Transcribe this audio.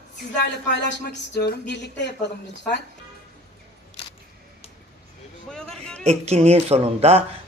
Sizlerle paylaşmak istiyorum. Birlikte yapalım lütfen. Etkinliğin sonunda.